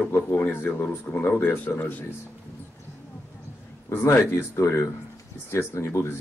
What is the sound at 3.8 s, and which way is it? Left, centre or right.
Speech, left.